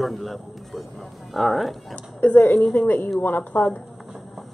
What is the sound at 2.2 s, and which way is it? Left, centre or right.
A woman's voice, left.